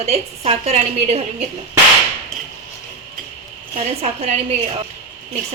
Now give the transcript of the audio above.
मध्येच साखर आणि मीठ घालून घेतलं, कारण साखर आणि मीठ मिक्सर.